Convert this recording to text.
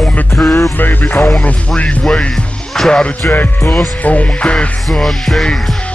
On the curb, maybe on the freeway. Try to jack us on that Sunday.